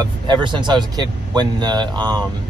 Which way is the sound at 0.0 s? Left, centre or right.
Centre.